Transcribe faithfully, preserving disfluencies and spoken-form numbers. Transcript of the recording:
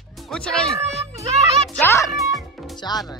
कुछ नहीं, चार चार।